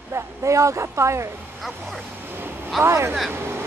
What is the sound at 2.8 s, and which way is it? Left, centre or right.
Speech, right.